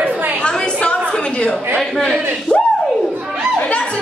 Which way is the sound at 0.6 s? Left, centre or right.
Left.